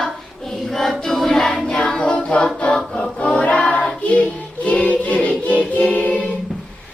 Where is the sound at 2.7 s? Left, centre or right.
Centre.